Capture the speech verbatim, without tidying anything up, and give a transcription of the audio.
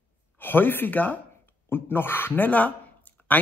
häufiger und noch schneller.